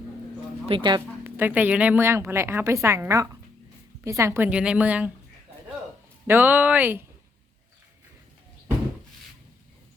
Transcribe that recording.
เพิ่นก็ตั้งแต่อยู่ในเมืองพอแหละเฮาไปสั่งเนาะ ไปสั่งเพิ่นอยู่ในเมือง โดย